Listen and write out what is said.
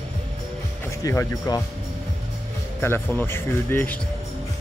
Most kihagyjuk a telefonos fürdést.